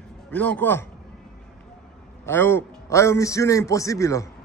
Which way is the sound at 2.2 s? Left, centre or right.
Centre.